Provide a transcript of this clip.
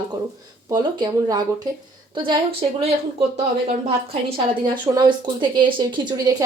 করো, বলো কেমন রাগ ওঠে। তো যাই হোক, সেগুলোই এখন করতে হবে, কারণ ভাত খাইনি সারাদিন। আর সোনাও স্কুল থেকে এসে খিচুড়ি দেখে।